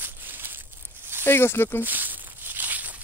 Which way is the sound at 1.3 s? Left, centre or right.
Left.